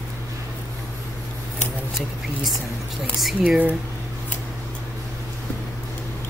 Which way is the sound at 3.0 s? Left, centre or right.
Centre.